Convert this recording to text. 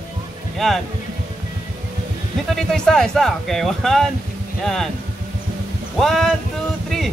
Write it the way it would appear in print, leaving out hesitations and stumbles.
Yan. Dito, dito, isa, isa. Okay, one. Yan. 1, 2, 3.